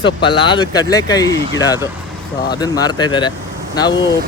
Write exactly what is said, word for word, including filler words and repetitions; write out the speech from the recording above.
ಸೊಪ್ಪಲ್ಲ, ಅದು ಕಡಲೆಕಾಯಿ ಗಿಡ ಅದು. ಸೊ ಅದನ್ನ ಮಾರ್ತಾ ಇದ್ದಾರೆ. ನಾವು.